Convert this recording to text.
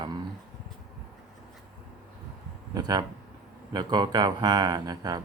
นะครับ แล้วก็ 95 นะครับ